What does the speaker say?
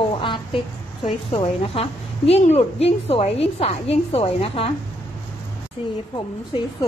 อาร์ติสสวยๆนะคะ ยิ่งหลุดยิ่งสวย ยิ่งสระยิ่งสวยนะคะ สีผมสีส